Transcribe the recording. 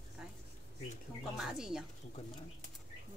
Đấy. Không có mã gì nhỉ? Không cần mã.